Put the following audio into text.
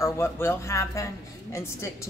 Or what will happen, and stick to.